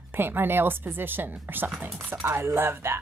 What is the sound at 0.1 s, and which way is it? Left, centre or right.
Speech, right.